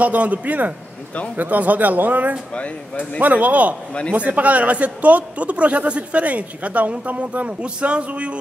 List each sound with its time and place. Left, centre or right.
0.0 s speech: right